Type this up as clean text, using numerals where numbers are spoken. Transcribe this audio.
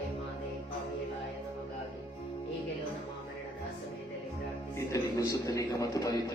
ಮಾತೆ, ಪಾಪಿಗಳಾದ ನಮಗಾಗಿ ಈಗಲೂ ನಮ್ಮ ಮರಣದ ಸಮಯದಲ್ಲಿ ಪ್ರಾರ್ಥಿಸಿರಿ. ಪಿತನಿಗೂ ಸುತನಿಗೂ ಮತ್ತು ಪವಿತ್ರ.